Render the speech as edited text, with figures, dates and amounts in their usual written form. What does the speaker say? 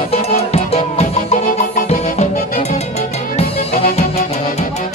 (no speech)